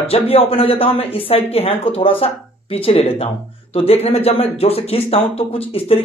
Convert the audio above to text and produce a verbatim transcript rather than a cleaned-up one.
जब ये ओपन हो जाता हूँ मैं इस साइड के हैंड को थोड़ा सा पीछे ले लेता हूँ, तो देखने में जब मैं जोर से खींचता हूँ तो कुछ इस तरीके।